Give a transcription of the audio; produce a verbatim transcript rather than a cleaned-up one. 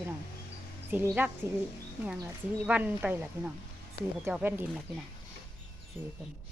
พี่น้อง สิริรักษ์สิริอิหยังล่ะสิริวันไปล่ะพี่น้องซื้อพระเจ้าแผ่นดินล่ะพี่น้อง ซื้อเพิ่น